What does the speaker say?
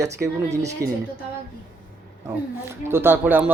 আজকে কোনো জিনিস কিনিনি। ও, তো তারপরে আমরা।